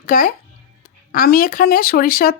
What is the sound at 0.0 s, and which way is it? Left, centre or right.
A woman's voice, left.